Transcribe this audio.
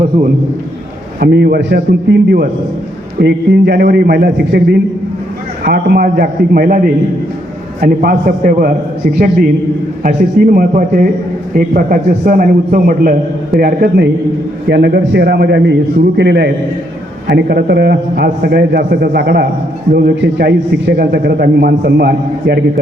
पासून आम्ही वर्षातून 3 दिवस, एक 3 जानेवारी महिला शिक्षक दिन, 8 मार्च जागतिक महिला दिन आणि 5 सप्टेंबर शिक्षक दिन, असे तीन महत्त्वाचे एक प्रकारचे सण आणि उत्सव म्हटलं तरी हरकत नाही, या नगर शहरामध्ये आम्ही सुरू केलेले आहेत. आणि खरं तर आज सगळ्यात जास्त त्याचा आकडा जवळजवळ 140 शिक्षकांचा खरं तर आम्ही मान सन्मान या ठिकाणी.